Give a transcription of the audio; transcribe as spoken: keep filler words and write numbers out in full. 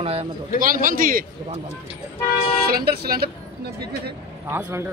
आया मैं तो। दुकान बंद थी ये? दुकान बंद थी। सिलेंडर सिलेंडर बीच में थे? हाँ, सिलेंडर।